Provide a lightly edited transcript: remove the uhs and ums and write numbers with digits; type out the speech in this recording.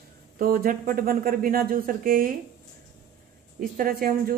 तो झटपट बनकर बिना जूसर के ही इस तरह से हम।